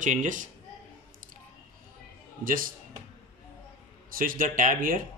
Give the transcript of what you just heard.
Changes. Just switch the tab here.